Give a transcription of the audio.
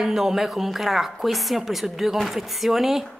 Il nome, comunque raga, questi ne ho preso due confezioni.